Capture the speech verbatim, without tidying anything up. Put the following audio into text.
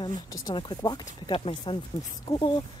I'm just on a quick walk to pick up my son from school.